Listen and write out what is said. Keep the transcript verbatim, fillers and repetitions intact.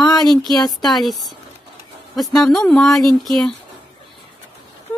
Маленькие остались. В основном маленькие.